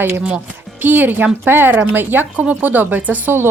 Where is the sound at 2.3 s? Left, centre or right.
Right.